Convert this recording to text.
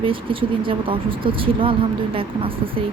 বেশ কিছুদিন যাবত অসুস্থ ছিল, আলহামদুলিল্লাহ এখন আস্তে আস্তে।